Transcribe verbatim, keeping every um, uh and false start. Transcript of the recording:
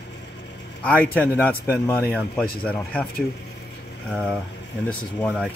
I tend to not spend money on places I don't have to, uh, and this is one I